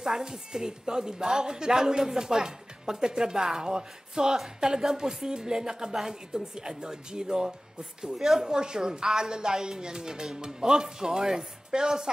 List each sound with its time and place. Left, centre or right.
0.0 s a woman's voice: centre